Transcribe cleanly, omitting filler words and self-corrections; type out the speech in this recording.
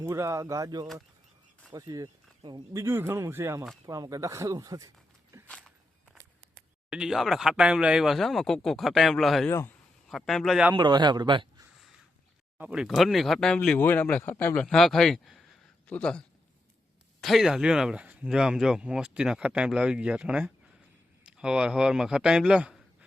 મૂરા, ગાજર, પછી બીજું ઘણું છે આમાં, પણ આમાં કંઈ દેખાતું નથી. હજી આપણે ખાટા આંબલા આવ્યા છે આમાં, કોક કોક ખાટા આંબલા છે. જો ખાટા આંબલા જ આંબળવા છે આપણે ભાઈ. આપણી ઘરની ખાટા આંબલી હોય ને આપણે ખાટા આંબલા ના ખાઈ તો થઈ જાય. લ્યો ને આપણે જો આમ જો મસ્તીના ખાટા આંબલા આવી ગયા ટાણે. સવાર સવારમાં ખાટા આંબલા.